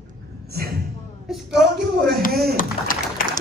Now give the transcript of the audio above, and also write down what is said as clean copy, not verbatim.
Let's go, give her a hand.